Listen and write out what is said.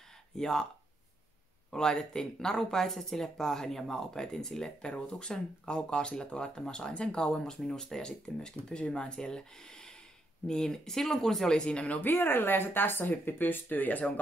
Ja laitettiin narupäitset sille päähän ja mä opetin sille peruutuksen kaukaa sillä tavalla, että mä sain sen kauemmas minusta ja sitten myöskin pysymään siellä. Niin silloin kun se oli siinä minun vierellä ja se tässä hyppi pystyyn ja se on